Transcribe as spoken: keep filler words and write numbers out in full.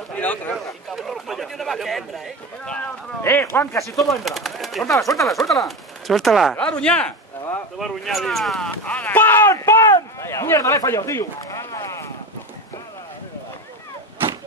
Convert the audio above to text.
Mira otra, otra. Eh, Juan, casi todo hembra. Suéltala, suéltala, suéltala. Suéltala. Va a aruñar. Te va a aruñar, ¡Pam, pam! Mierda, le he fallado, tío.